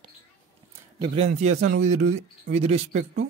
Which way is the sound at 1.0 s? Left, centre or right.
Right.